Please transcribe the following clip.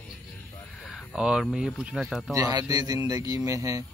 और मैं ये पूछना चाहता हूँ जिहाद ज़िंदगी में है।